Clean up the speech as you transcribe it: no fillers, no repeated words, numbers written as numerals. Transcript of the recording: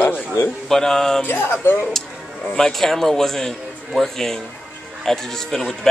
Really? But Yeah, bro. My camera wasn't working. I had to just fiddle with the